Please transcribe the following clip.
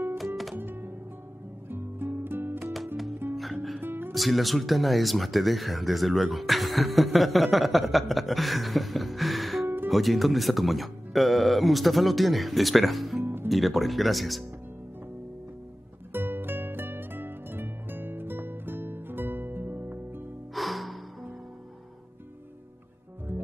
Si la sultana Esma te deja, desde luego. Oye, ¿en dónde está tu moño? Mustafa lo tiene. Espera, iré por él. Gracias.